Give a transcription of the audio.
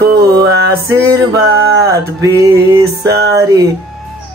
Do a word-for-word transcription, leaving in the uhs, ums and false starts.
आशीर्वाद बिसरी।